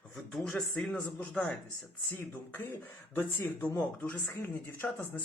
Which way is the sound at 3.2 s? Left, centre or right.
Left.